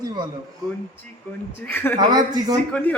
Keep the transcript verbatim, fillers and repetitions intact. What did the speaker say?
বলো। কঞ্চি কঞ্চি। আবার চিকন। চিকনি।